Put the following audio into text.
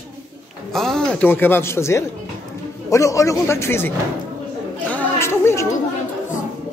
Ah, estão acabados de fazer? Olha, olha o contacto físico. Ah, estão mesmo.